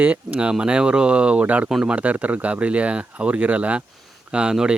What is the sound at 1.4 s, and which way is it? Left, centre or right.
Speech, right.